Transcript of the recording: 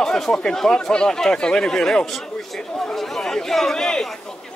The fucking part for that tackle anywhere else.